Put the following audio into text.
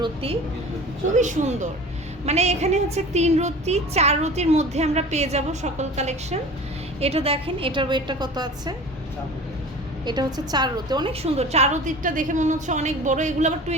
রতি খুবই সুন্দর। মানে এখানে হচ্ছে 3 রতি 4 রতির মধ্যে আমরা পেয়ে যাব সকল কালেকশন। এটা দেখেন, এটার ওয়েটটা কত আছে? এটা হচ্ছে 4 রতি, অনেক সুন্দর। 4 রতিরটা দেখে মনে হচ্ছে অনেক বড়। এগুলো আবার।